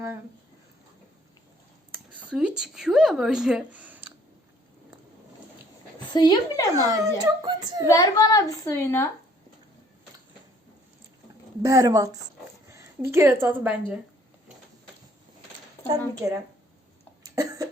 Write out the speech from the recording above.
Suyu çıkıyor ya böyle. Suyu bile mi acı? Çok kötü. Ver bana bir suyunu. Berbat. Bir kere tat bence. Tat Tamam. bir kere.